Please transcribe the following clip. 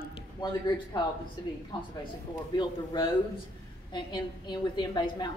One of the groups called the Civilian Conservation Corps built the roads in within Bays Mountain.